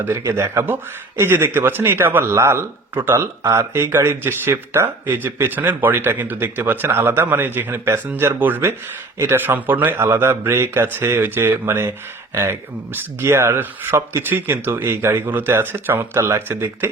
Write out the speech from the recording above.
আপনাদেরকে দেখাবো। এই যে দেখতে পাচ্ছেন, এটা আবার লাল টোটাল। আর এই গাড়ির যে শেপটা, এই যে পেছনের বডিটা কিন্তু দেখতে পাচ্ছেন আলাদা, মানে যেখানে প্যাসেঞ্জার বসবে এটা সম্পূর্ণই আলাদা। ব্রেক আছে, ওই যে মানে গিয়ার সবকিছুই কিন্তু এই গাড়িগুলোতে আছে। চমৎকার লাগছে দেখতে।